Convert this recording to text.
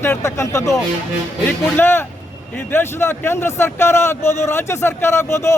ಇರ್ತಕ್ಕಂಥದ್ದು. ಈ ಕೂಡಲೇ ಈ ದೇಶದ ಕೇಂದ್ರ ಸರ್ಕಾರ ಆಗ್ಬೋದು, ರಾಜ್ಯ ಸರ್ಕಾರ ಆಗ್ಬೋದು.